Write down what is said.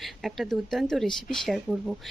একটা দুর্দান্ত recipe share করব।